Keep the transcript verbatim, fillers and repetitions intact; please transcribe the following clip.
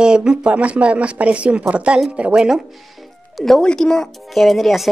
Más, más, más parece un portal, pero bueno. Lo último que vendría a ser.